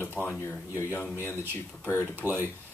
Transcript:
Upon your young men that you've prepared to play.